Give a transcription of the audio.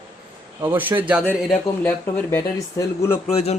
অবশ্যই যাদের এরকম ল্যাপটপের ব্যাটারি সেলগুলো প্রয়োজন।